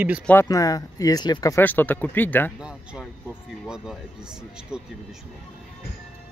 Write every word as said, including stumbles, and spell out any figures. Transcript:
И бесплатно, если в кафе что-то купить, да? Да, чай, кофе, вода, апельсин, что ты будешь можно.